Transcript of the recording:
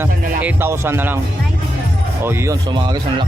8,000 na lang. Oh, yun. So mga guys, ang laki.